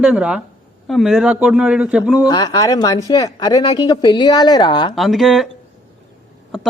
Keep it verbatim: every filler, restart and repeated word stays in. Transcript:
ఏందిరా మెదడు రాకుండా చెప్పు నువ్వు. అ- అరే మనిషి, అరే నాకు ఇంకా పెళ్లి కాలేరా. అందుకే.